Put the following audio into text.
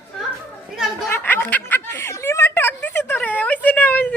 Lima টক দিছে তোরে, হইছে না হইছে।